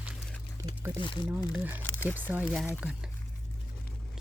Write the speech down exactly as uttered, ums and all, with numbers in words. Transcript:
เก็บก็เด้อพี่น้องเด้อเก็บซอยยายก่อน